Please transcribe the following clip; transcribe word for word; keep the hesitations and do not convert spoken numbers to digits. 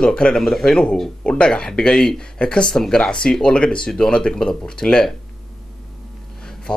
Sidoo kalena madaxweynuhu u dhagax dhigay kastam ganacsi oo laga dhisi doono degmada Buurtinle.